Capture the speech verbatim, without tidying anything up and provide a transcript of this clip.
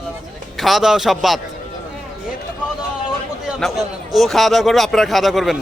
খাওয়া দাওয়া সব বাদ না, ও খাওয়া দাওয়া করবে, আপনারা খাওয়া দাওয়া করবেন।